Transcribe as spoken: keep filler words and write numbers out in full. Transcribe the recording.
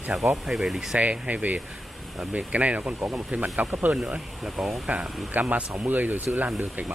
Trả góp hay về lịch xe hay về cái này nó còn có cả một phiên bản cao cấp hơn nữa là có cả cam ba sáu mươi rồi giữ làn đường, cảnh báo.